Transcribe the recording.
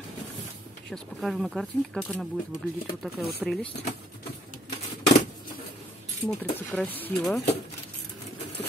Сейчас покажу на картинке, как она будет выглядеть. Вот такая вот прелесть. Смотрится красиво.